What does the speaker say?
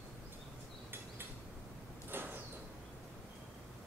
(no speech)